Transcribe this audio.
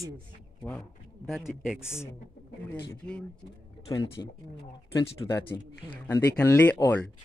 Wow, 30 eggs. Even 20. 20. 20 to 30. And they can lay all.